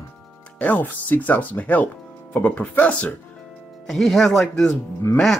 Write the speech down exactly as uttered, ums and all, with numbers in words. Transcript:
Elf seeks out some help from a professor, and he has like this map.